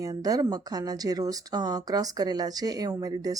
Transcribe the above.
અંદર મખાના જે roast crush કરેલા છે એ ઉમેરી દઈશું.